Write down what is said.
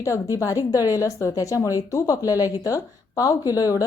अगदी बारीक दळलेलं असतं, त्याच्यामुळे तूप आपल्याला इथं पाव किलो एवढं.